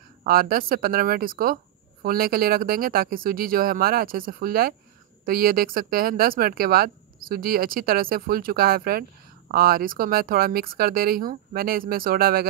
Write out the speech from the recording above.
और 10 से 15 मिनट इसको फूलने के लिए रख देंगे ताकि सूजी जो है हमारा अच्छे से फूल जाए। तो ये देख सकते हैं 10 मिनट के बाद सूजी अच्छी तरह से फूल चुका है फ्रेंड। और इसको मैं थोड़ा मिक्स कर दे रही हूँ। मैंने इसमें सोडा वगैरह।